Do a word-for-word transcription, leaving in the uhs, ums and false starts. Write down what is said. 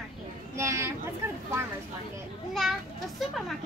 Nah, let's go to the farmer's market. Nah, the supermarket.